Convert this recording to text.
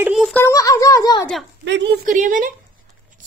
Move करूंगा, आजा आजा आजा। ब्रेड मूव करी है मैंने।